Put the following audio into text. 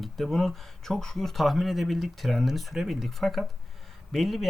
Gitti. Bunu çok şükür tahmin edebildik, trendini sürebildik. Fakat belli bir